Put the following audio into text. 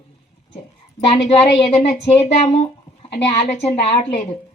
దాని ద్వారా ఏదైనా చేద్దాము అనే ఆలోచన రావట్లేదు.